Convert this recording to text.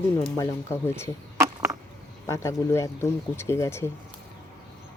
লম্বা লঙ্কা হয়েছে, পাতাগুলো একদম কুঁচকে গেছে।